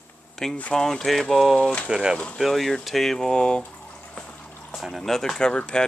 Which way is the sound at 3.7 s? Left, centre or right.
Left.